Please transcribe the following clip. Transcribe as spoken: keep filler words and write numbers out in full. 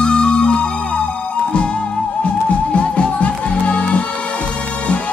안녕하세요. 반갑습니다.